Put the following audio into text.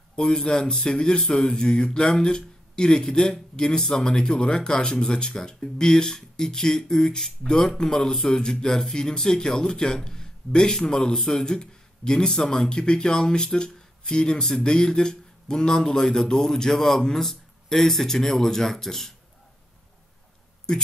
O yüzden sevilir sözcüğü yüklemdir. İr eki de geniş zaman eki olarak karşımıza çıkar. 1, 2, 3, 4 numaralı sözcükler fiilimsi eki alırken 5 numaralı sözcük geniş zaman kip eki almıştır. Fiilimsi değildir. Bundan dolayı da doğru cevabımız E seçeneği olacaktır.